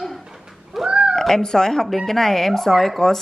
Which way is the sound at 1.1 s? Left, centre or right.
Centre.